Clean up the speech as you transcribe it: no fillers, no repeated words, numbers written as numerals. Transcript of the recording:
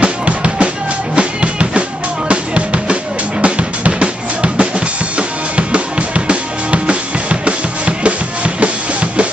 Do all the things I wanna do. So